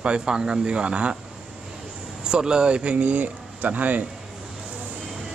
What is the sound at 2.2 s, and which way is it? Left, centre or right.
Speech, centre.